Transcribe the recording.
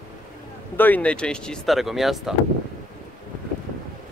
Do innej części Starego Miasta.